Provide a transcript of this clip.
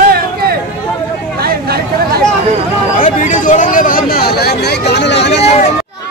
अरे वीडियो जोड़ेंगे बाद में, लाइव नहीं गाना लगाना।